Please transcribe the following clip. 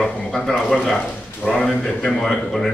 Los convocantes a la huelga probablemente estemos con el